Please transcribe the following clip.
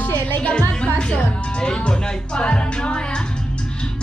Like a mad person. Eh, hivyo nice. Paranoia.